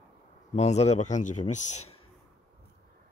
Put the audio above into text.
Manzaraya bakan cephemiz.